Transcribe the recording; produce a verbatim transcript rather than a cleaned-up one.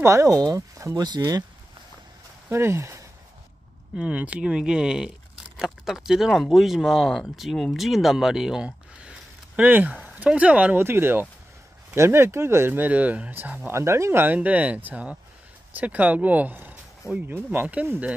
봐요, 한 번씩. 그래. 음, 지금 이게 딱딱 제대로 안 보이지만 지금 움직인단 말이에요. 그래, 총채가 많으면 어떻게 돼요? 열매를 끌고, 열매를. 자, 안 달린 건 아닌데, 자, 체크하고. 어, 이 정도 많겠는데.